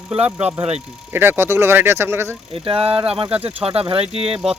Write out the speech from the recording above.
গোলাপ ডব ভ্যারাইটি। এটা কতগুলো ভ্যারাইটি আছে আপনার কাছে? এটার আমার কাছে 6টা ভ্যারাইটি।